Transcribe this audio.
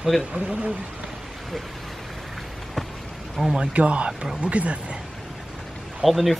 Look at it. Look at it, look at it. Oh my god, bro, look at that thing. All the new